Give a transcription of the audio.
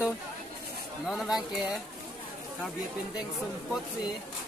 Non abang ke Karbi pindeng sumpot si.